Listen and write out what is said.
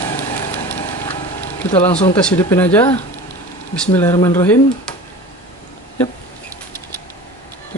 Kita langsung tes hidupin aja. Bismillahirrahmanirrahim. Yep.